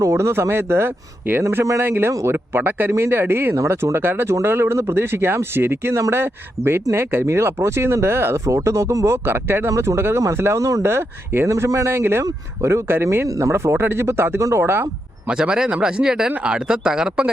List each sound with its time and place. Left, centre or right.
0.1 s speech: right
4.3 s speech: right
5.9 s speech: right
8.4 s speech: right
9.1 s speech: right
9.6 s speech: right
11.4 s speech: right
13.4 s speech: right
13.7 s speech: right
15.3 s speech: centre